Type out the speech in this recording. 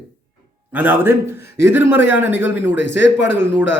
அதாவது எதிர்மறையான நிகழ்வினுடைய செயற்பாடுகளினூடாக.